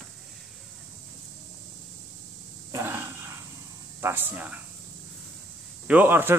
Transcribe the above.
Nah, tasnya. Yuk order.